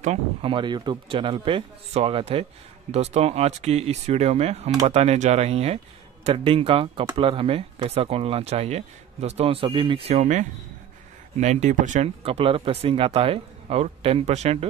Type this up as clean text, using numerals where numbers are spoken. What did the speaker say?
दोस्तों हमारे YouTube channel पे स्वागत है। दोस्तों आज की इस वीडियो में हम बताने जा रहे हैं थ्रेडिंग का कपलर हमें कैसा खोलना चाहिए। दोस्तों सभी मिक्सियों में 90% कपलर प्रेसिंग आता है और 10%